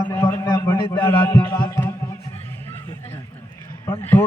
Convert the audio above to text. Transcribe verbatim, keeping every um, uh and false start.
પરને ઘણી દાડાથી વાત પણ.